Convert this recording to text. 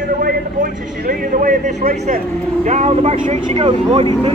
The way in the points, and she's leading the way in this race then. Down the back straight she goes. Roy.